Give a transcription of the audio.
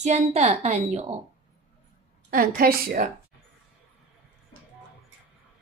煎蛋按钮，按开始。